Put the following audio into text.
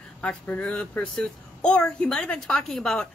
entrepreneurial pursuits, or he might have been talking about